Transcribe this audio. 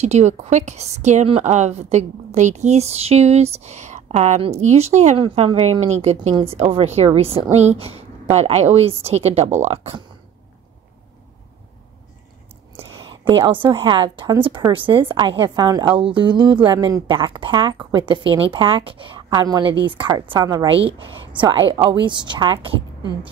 To do a quick skim of the ladies' shoes. Usually I haven't found very many good things over here recently, but I always take a double look. They also have tons of purses. I have found a Lululemon backpack with the fanny pack on one of these carts on the right. So I always check.